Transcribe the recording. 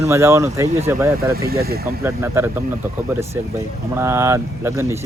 જવાનું થઈ ગયું છે ભાઈ, અત્યારે થઈ ગયા છે કમ્પ્લીટ ને અત્યારે તમને તો ખબર જ છે કે ભાઈ હમણાં લગ્નની.